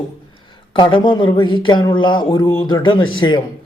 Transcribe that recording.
കടമ നിർവഹിക്കാനുള്ള ഒരു ദൃഢനിശ്ചയം.